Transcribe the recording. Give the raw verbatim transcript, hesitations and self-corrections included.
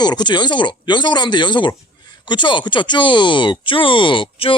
그쵸, 연속으로. 연속으로 하면 돼, 연속으로. 그쵸, 그쵸. 쭉, 쭉, 쭉.